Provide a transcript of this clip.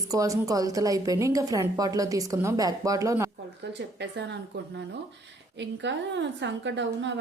తీసుకోవాల్సిన కొలతలు అయిపోయినాయి. ఇంకా ఫ్రంట్ పార్ట్లో తీసుకుందాం. బ్యాక్ పార్ట్లో కొలతలు చెప్పేసాను అనుకుంటున్నాను. ఇంకా సంక డౌన్.